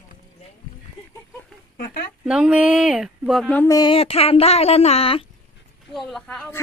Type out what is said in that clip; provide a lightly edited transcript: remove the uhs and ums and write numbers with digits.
น้องเมย์ บวบน้องเมย์ทานได้แล้วนะ บวบเหรอคะเอามา